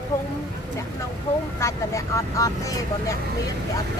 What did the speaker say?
ភូមិអ្នកក្នុងភូមិដាច់តែអ្នកអត់អត់ទេបើអ្នកមានគេអត់។